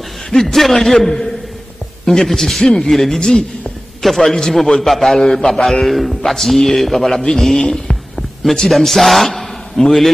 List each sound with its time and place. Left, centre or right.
0.3 s a man's voice: centre
3.2 s a man's voice: centre
4.0 s a man's voice: centre
7.5 s a sound: centre
8.6 s a man's voice: centre